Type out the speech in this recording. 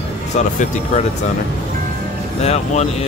It's out of 50 credits on her. That one